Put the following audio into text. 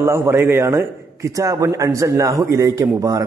അള്ളാഹു പറയുകയാണ്, കിതാബുൻ അൻസൽനാഹു ഇലൈക മുബാറക്.